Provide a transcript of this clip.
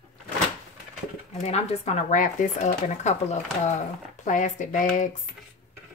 And then I'm just going to wrap this up in a couple of plastic bags.